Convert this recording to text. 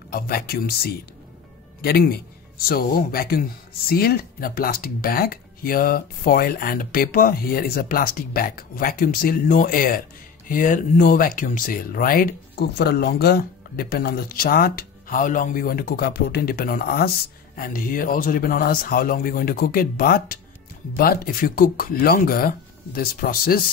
A vacuum seal. Getting me? So vacuum sealed in a plastic bag. Here foil and paper. Here is a plastic bag. Vacuum seal, no air. Here no vacuum seal, right? Cook for a longer, depend on the chart. How long we're going to cook our protein depend on us, and here also depend on us how long we're going to cook it. But if you cook longer this process,